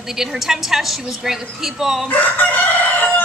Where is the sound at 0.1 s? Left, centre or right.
Centre.